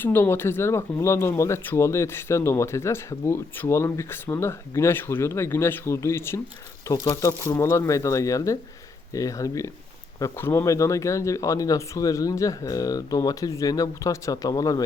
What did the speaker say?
Şimdi domateslere bakın. Bunlar normalde çuvalda yetiştiren domatesler. Bu çuvalın bir kısmında güneş vuruyordu ve güneş vurduğu için toprakta kurumalar meydana geldi. Ve kuruma meydana gelince aniden su verilince domates üzerinde bu tarz çatlamalar.